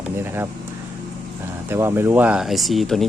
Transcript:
นี้นะครับ แต่ว่าไม่รู้ว่า IC ตัวนี้